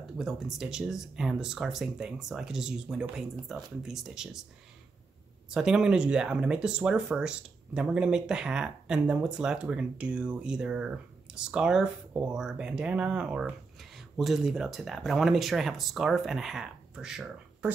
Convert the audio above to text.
with open stitches, and the scarf, same thing. So I could just use windowpanes and stuff and V-stitches. So I think I'm gonna do that. I'm gonna make the sweater first, then we're gonna make the hat, and then what's left, we're gonna do either a scarf or bandana, or we'll just leave it up to that. But I wanna make sure I have a scarf and a hat for sure.